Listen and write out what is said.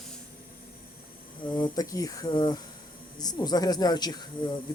Таких ну, загрязняючих.